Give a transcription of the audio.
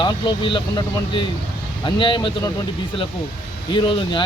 దాంట్లో వీళ్ళకు ఉన్నటువంటి అన్యాయమవుతున్నటువంటి బీసీలకు ఈరోజు న్యాయం.